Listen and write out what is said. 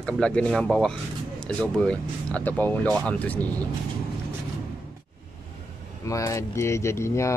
Akan berlaga dengan bawah absorber ni ataupun lower arm tu sendiri. Dia jadinya.